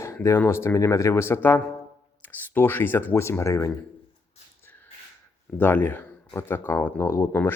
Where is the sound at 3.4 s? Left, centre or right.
Left.